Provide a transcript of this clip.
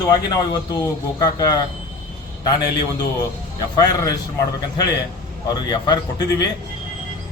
ನಾವು ಇವತ್ತು ಗೋಕಾಕ ಠಾಣೆಯಲ್ಲಿ ಒಂದು FIR register ಮಾಡ್ಬೇಕಂತ ಹೇಳಿ ಅವ್ರಿಗೆ FIR ಕೊಟ್ಟಿದ್ದೀವಿ.